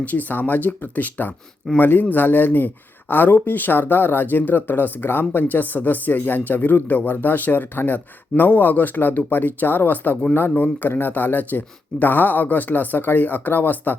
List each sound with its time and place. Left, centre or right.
0.0 s speech: left